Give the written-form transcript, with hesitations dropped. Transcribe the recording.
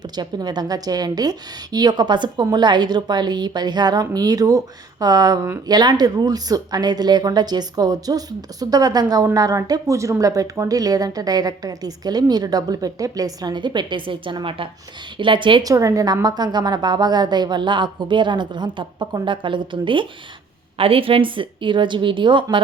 ఇప్పుడు చెప్పిన విధంగా చేయండి. ఈ యొక్క పసుపు కొమ్ములు 5 రూపాయలు ఈ పరిహారం మీరు ఎలాంటి రూల్స్ అనేది లేకుండా చేసుకోవచ్చు. శుద్ధబద్ధంగా ఉన్నారు అంటే పూజ రూమ్లో పెట్టుకోండి, లేదంటే డైరెక్ట్గా తీసుకెళ్ళి మీరు డబ్బులు పెట్టే ప్లేస్లో అనేది పెట్టేసేయచ్చు అనమాట. ఇలా చేసి చూడండి, నమ్మకంగా మన బాబాగారి దయ వల్ల ఆ కుబేర అనుగ్రహం తప్పకుండా కలుగుతుంది. అది ఫ్రెండ్స్ ఈరోజు వీడియో. మరో